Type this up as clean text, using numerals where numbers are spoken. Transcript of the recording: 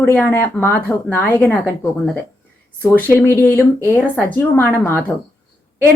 ാണ് മാധവ് നായകനാകാൻ പോകുന്നത്. സോഷ്യൽ മീഡിയയിലും ഏറെ സജീവമാണ് മാധവ്.